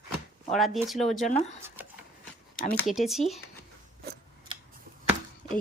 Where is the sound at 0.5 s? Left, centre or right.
Centre.